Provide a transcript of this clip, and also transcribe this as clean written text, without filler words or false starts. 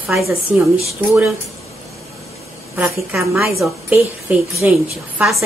Faz assim, ó, mistura pra ficar mais, ó, perfeito, gente. Faça.